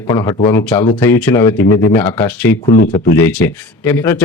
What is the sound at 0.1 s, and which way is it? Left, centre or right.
Speech, centre.